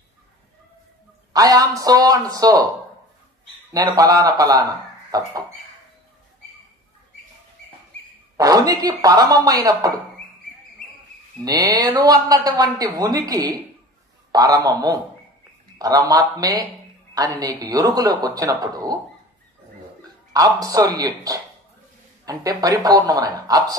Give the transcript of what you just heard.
I am so and so, నేను పలానా పలానా, తప్పు. ఉనికి పరమమైనప్పుడు, నేను అన్నటువంటి ఉనికి పరమము, పరమాత్మే అని నీకు ఎరుకలోకి వచ్చినప్పుడు అబ్సొల్యూట్ అంటే పరిపూర్ణమైన.